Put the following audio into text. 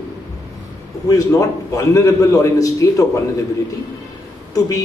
who is not vulnerable or in a state of vulnerability to be